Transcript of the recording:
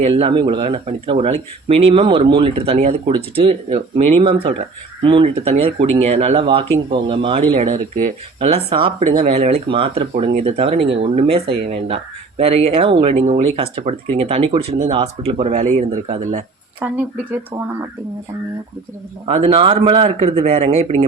எல்லாமே உங்களுக்காக நான் பண்ணித்தரேன். ஒரு நாளைக்கு மினிமம் ஒரு 3 லிட்டர் தண்ணியாவது குடிச்சிட்டு, மினிமம் சொல்கிறேன், 3 லிட்டர் தண்ணியாவது குடிங்க. நல்லா வாக்கிங் போங்க, மாடியில் இடம் இருக்குது, நல்லா சாப்பிடுங்க, வேலை வேலைக்கு மாத்திரை போடுங்க. இதை தவிர நீங்கள் ஒன்றுமே செய்ய வேண்டாம். வேறு ஏன் உங்களை நீங்கள் உங்களே கஷ்டப்படுத்திக்கிறீங்க? தண்ணி குடிச்சிருந்தா இந்த ஹாஸ்பிட்டல் போகிற வேலையே இருந்திருக்காதுல்ல. தண்ணி குடிக்கவே தோண மாட்டேங்குது, தண்ணியே குடிக்கிறதில்ல. அது நார்மலாக இருக்கிறது வேறங்க. இப்போ நீங்கள்.